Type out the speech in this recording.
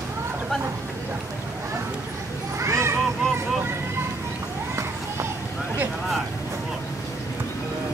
Go, go, go, go. Oke.